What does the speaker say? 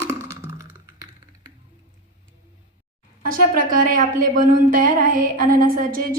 अशा प्रकारे आपले बनवून तयार आहे अननसाचे.